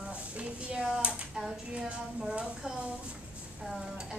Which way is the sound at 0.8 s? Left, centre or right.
Centre.